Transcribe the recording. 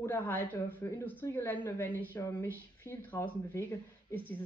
Oder halt für Industriegelände, wenn ich mich viel draußen bewege, ist dieses